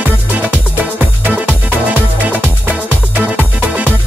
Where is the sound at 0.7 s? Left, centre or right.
Right.